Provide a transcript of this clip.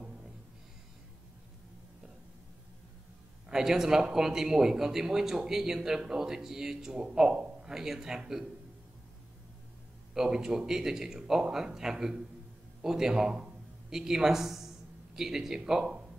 ហើយចឹងសម្រាប់គុំទី1 គុំទី1ជួរអ៊ីយើងត្រូវបដូរទៅជាជួរអហើយយើងថែមអ៊ឺ ដូរពីជួរអ៊ីទៅជាជួរអហើយថែមអ៊ឺ។ ឧទាហរណ៍ ikimas គិទៅជាក។